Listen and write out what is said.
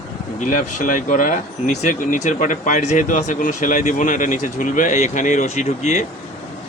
গিলাফ সেলাই করা, নিচের পাটে পাইট যেহেতু আছে কোনো সেলাই দিব না, এটা নিচে ঝুলবে। এখানেই রশি ঢুকিয়ে।